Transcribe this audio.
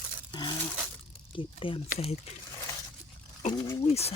เก็บแต้มใส่ อุ้ย